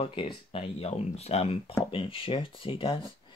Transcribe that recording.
He owns popping shirts, he does.